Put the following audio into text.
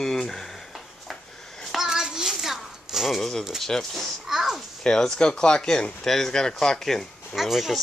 What are these are? Oh, those are the chips. Oh. Okay, let's go clock in. Daddy's got to clock in. And then we can